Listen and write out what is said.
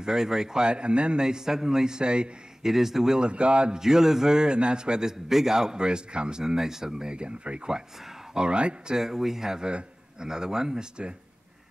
Very, very quiet. And then they suddenly say, it is the will of God, Dieu le veut, and that's where this big outburst comes, and then they suddenly again very quiet. All right, we have another one, Mr.